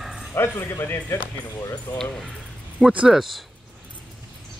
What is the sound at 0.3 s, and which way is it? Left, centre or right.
Speech, left.